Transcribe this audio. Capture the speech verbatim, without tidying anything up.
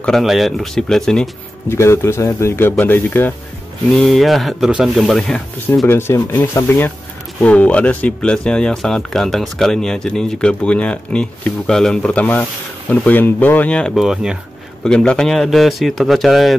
Keren lah ya untuk si Blitz ini. Juga ada tulisannya dan juga Bandai juga. Ini ya terusan gambarnya. Terus ini bagian ini sampingnya. Wow, ada si Blitz-nya yang sangat ganteng sekali nih ya. Jadi ini juga bukunya nih dibuka halaman pertama. Untuk bagian bawahnya, eh, bawahnya, bagian belakangnya ada si tata cara.